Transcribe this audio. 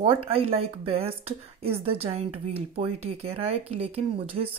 What I like best is the giant wheel. Poet ये कह रहा है कि लेकिन मुझे